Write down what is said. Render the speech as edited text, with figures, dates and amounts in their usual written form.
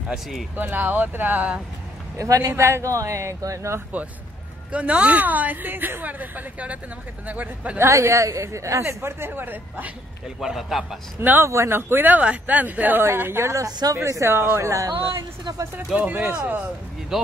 Así. Con la otra. Fanny está con el nuevo esposo. No, este es el guardaespaldas, que ahora tenemos que tener guardaespaldas. Ay, ay, el porte del guardaespaldas. El guardatapas. No, pues nos cuida bastante, oye. Yo lo soplo y se va volando. Ay, no se nos pasó la dos veces. Y dos.